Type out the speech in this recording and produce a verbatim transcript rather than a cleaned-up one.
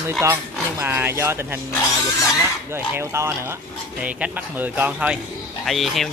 Mươi con, nhưng mà do tình hình dịch bệnh á, rồi heo to nữa thì khách bắt mười con thôi. Tại vì heo.